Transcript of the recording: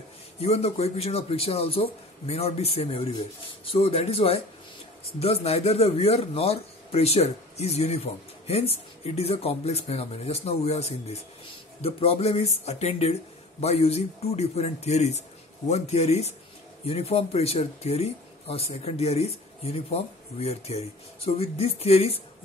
Even the coefficient of friction also may not be same everywhere. So that is why thus neither the wear nor pressure is uniform. Hence it is a complex phenomenon. Just now we have seen this. The problem is attended by using two different theories. One theory is uniform pressure theory, or second theory is uniform wear theory. So with these theories,